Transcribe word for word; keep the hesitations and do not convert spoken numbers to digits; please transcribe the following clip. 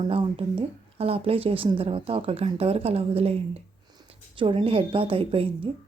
ఉంటుంది. అలా అప్లై చేసిన తర్వాత ఒక గంట వరకు అలా వదిలేయండి. చూడండి, హెడ్ బాత్ అయిపోయింది.